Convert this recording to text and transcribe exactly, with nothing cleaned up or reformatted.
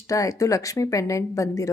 ಇಷ್ಟ ಆಯಿತು ಲಕ್ಷ್ಮಿ ಪೆಂಡೆಂಟ್ ಬಂದಿರೋ.